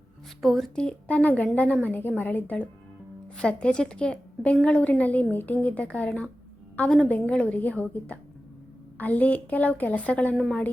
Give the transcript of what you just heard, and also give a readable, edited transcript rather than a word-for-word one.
ಸ್ಫೂರ್ತಿ ತನ್ನ ಗಂಡನ ಮನೆಗೆ ಮರಳಿದ್ದಳು. ಸತ್ಯಜಿತ್ಗೆ ಬೆಂಗಳೂರಿನಲ್ಲಿ ಮೀಟಿಂಗ್ ಇದ್ದ ಕಾರಣ ಅವನು ಬೆಂಗಳೂರಿಗೆ ಹೋಗಿದ್ದ. ಅಲ್ಲಿ ಕೆಲವು ಕೆಲಸಗಳನ್ನು ಮಾಡಿ.